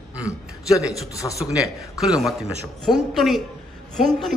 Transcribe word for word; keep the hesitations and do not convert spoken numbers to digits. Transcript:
うん。じゃあね、ちょっと早速ね、来るのを待ってみましょう。本当に、本当に。